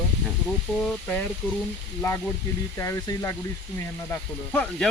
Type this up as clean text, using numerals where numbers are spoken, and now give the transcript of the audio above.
रोप तयार करून लागवड केली, त्यावेळेसही लागवडीस तुम्ही ह्यांना दाखवलं. हो.